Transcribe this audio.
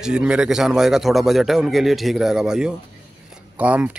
जिन मेरे किसान भाई का थोड़ा बजट है उनके लिए ठीक रहेगा भाइयों, काम।